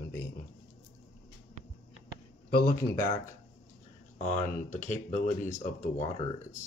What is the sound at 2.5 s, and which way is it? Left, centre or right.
Speech, left.